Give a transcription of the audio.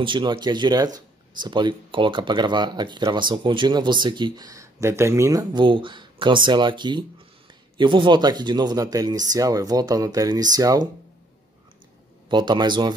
Contínuo aqui é direto. Você pode colocar para gravar aqui gravação contínua, você que determina. Vou cancelar aqui. Eu vou voltar aqui de novo na tela inicial, é voltar na tela inicial. Voltar mais uma